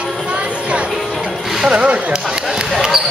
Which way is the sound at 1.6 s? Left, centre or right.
Right.